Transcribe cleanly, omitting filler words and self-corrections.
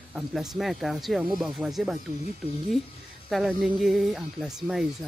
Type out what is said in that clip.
Emplacement ya quartier yango, bavoisin batongi-tongi. Tala ndenge emplacement eza.